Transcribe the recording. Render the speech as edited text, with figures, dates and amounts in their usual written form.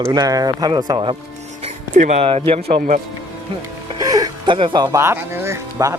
รุณาท่านสสครับ ที่มาเยี่ยมชมครับ ท่านสสบาส บาส